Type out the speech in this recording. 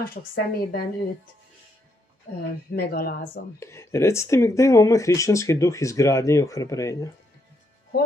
Mások szemében őt megalázom. Recite mi, gde je ovome hrišćanski duh izgradnje i ohrabrenja? Hol